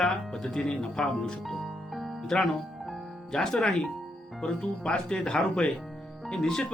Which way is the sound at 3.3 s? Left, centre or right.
Left.